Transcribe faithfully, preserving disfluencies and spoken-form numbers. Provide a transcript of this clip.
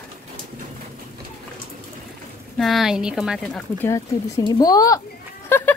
Nah, ini kemarin aku jatuh di sini, Bu.